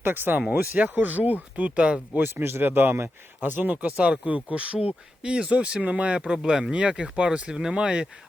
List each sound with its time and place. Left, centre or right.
0.0 s speech: right
2.3 s speech: right; by 8.0 s centre